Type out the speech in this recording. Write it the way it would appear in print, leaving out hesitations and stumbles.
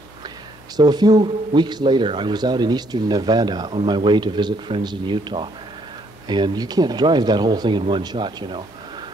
So a few weeks later, I was out in eastern Nevada on my way to visit friends in Utah. And you can't drive that whole thing in one shot, you know.